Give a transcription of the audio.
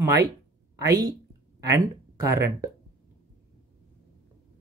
My eye and current.